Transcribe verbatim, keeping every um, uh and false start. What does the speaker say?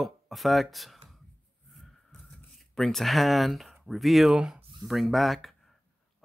Effect, bring to hand, reveal, bring back.